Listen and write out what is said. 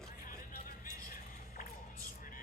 I had another vision.